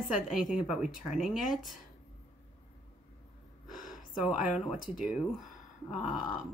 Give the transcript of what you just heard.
Said anything about returning it, so I don't know what to do.